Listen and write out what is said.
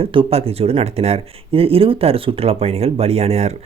துப்பாக்கிச்சூடு நடத்தினர். இதில் 26 சுற்றுலா பயணிகள் பலியானர்.